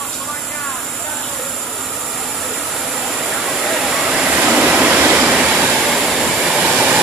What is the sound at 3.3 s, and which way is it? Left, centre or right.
Vehicle, centre.